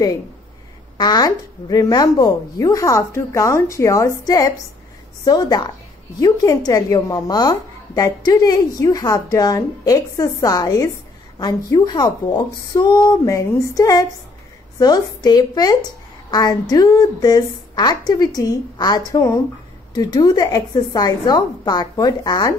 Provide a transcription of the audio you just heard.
And remember, you have to count your steps so that you can tell your mama that today you have done exercise and you have walked so many steps. So stay fit and do this activity at home to do the exercise of backward and